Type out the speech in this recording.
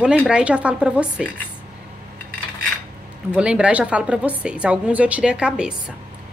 Vou lembrar e já falo pra vocês. Vou lembrar e já falo pra vocês. Alguns eu tirei a cabeça.